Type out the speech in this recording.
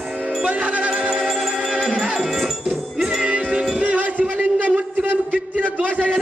ಈ ಶಿವಲಿಂಗ ಮುಚ್ಚಿಗಳ ಕಿಚ್ಚಿನ ದೋಷ.